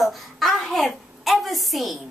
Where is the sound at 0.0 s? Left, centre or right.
Centre.